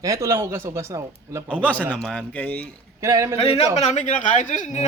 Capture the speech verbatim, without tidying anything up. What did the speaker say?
Kahit walang hugas-hugas na, walang problema na. Hugasan naman kay Kinain namin dito. Kanina pa namin kinakain. Sis, hindi.